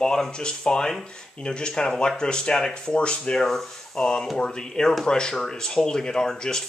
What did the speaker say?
Bottom just fine. You know, just kind of electrostatic force there, or the air pressure is holding it on just